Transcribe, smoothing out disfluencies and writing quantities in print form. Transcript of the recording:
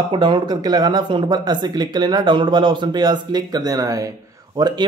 आपको डाउनलोड करके लगाना, फोन पर ऐसे क्लिक कर लेना, डाउनलोड वाला ऑप्शन पे गाइस क्लिक कर देना है। और ए